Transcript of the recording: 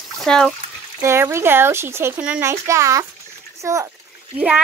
So there we go. She's taking a nice bath. So look, you have.